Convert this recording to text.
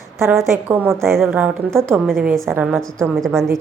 తర్వాత ఎక్కువ ముత్తైదులు రావడంతో 9 వేశారనమాట. 9 మంది.